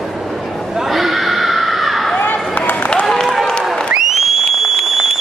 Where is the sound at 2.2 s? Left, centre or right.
Left.